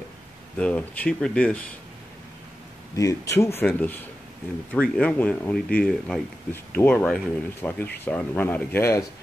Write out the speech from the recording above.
The cheaper disc did two fenders, and the 3M one only did like this door right here, and it's like it's starting to run out of gas.